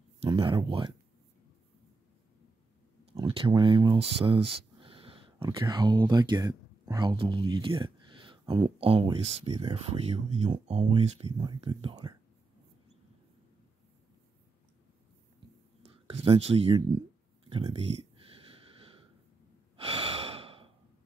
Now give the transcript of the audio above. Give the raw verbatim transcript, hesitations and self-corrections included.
No matter what. I don't care what anyone else says. I don't care how old I get or how old you get. I will always be there for you, and you'll always be my good daughter. 'Cause eventually you're gonna be...